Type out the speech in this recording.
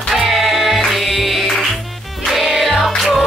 Feliz, que lo.